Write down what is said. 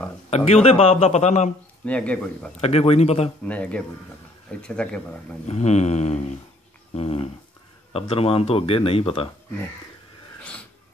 اگے اوہدے باپ دا پتا نام؟ نہیں، اگے کوئی نہیں پتا۔ اگے کوئی نہیں پتا؟ نہیں، اگے کوئی نہیں پتا۔ ایتھے تک ای پتا مینوں۔ عبدالرحمن توں اگے نہیں پتا۔ نہیں۔